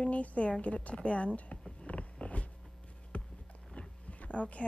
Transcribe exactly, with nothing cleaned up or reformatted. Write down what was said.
Underneath there, get it to bend. Okay.